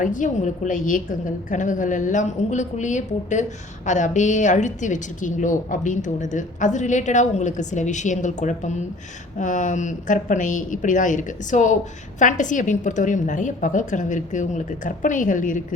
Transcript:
நிறைய உங்களுக்குள்ள ஏக்கங்கள், கனவுகள் எல்லாம் உங்களுக்குள்ளேயே போட்டு அதை அப்படியே அழுத்தி வச்சுருக்கீங்களோ அப்படின்னு தோணுது. அது ரிலேட்டடாக உங்களுக்கு சில விஷயங்கள் குழப்பம், கற்பனை இப்படி தான் இருக்குது. ஸோ ஃபேண்டசி அப்படின்னு பொறுத்தவரையும் நிறைய பகல் கனவு இருக்குது, உங்களுக்கு கற்பனைகள் இருக்குது.